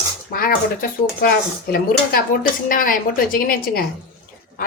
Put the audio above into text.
மாங்காய் போட்டு வச்சா சூப்பராக இருக்கும். இதில் முருங்கைக்காய் போட்டு சின்ன வெங்காயம் போட்டு வச்சிங்கன்னு வச்சுங்க.